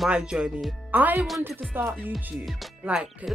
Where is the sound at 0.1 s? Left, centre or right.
Centre.